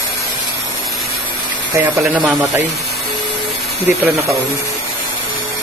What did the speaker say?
Kaya pala namamatay. Hindi pala naka-on.